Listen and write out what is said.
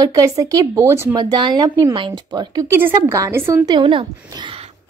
कर सके बोझ मत डालना अपने माइंड पर, क्योंकि जैसे आप गाने सुनते हो ना।